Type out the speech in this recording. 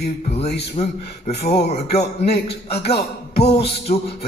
You policeman, before I got nicked, I got borstal.